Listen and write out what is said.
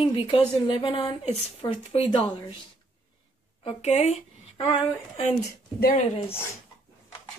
Because in Lebanon it's for $3. Okay, and there it is.